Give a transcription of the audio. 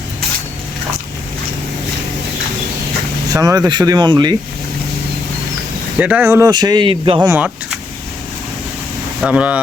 সম্মানিত সুধী মণ্ডলী, এটাই হলো সেই ঈদগাহ মাঠ। আমরা